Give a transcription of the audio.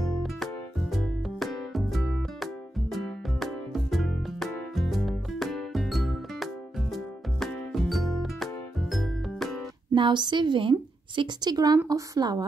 Now sieve in 60 grams of flour.